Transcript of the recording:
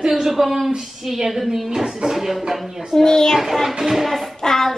Ты уже, по-моему, все ягодные миксы съел, там не осталось. Нет, один остался.